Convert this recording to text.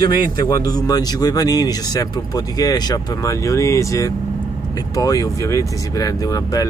Ovviamente quando tu mangi quei panini c'è sempre un po' di ketchup, maionese e poi ovviamente si prende una bella